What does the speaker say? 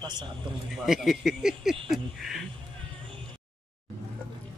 Sa atong buhaton.